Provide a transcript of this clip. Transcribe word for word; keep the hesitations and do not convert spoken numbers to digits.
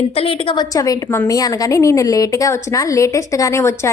ఇంత లేటుగా వచ్చావేంటి మమ్మీ అనగానే, నేను లేటుగా వచ్చినా లేటెస్ట్ గానే వచ్చాను.